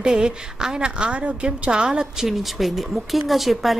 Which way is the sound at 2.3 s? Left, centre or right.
Centre.